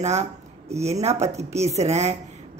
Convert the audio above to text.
என்ன பற்றி பேசுகிறேன்.